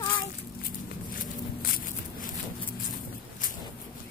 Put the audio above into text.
Thôi.